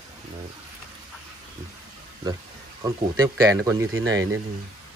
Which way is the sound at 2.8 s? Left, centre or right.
Centre.